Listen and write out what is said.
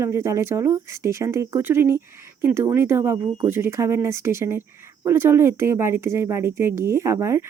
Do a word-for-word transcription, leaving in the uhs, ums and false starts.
যে তাহলে চলো স্টেশন থেকে কচুরি নিই, কিন্তু উনি তো বাবু কচুরি খাবেন না স্টেশনের। বলে চলো এর থেকে বাড়িতে যাই, বাড়িতে গিয়ে আবার।